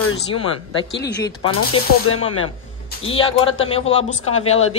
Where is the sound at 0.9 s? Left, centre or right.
Left.